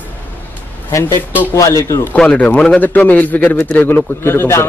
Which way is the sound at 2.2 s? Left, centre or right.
Centre.